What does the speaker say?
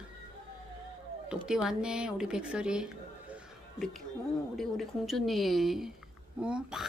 똑띠 왔네, 우리 백설이. 우리 공주님. 막.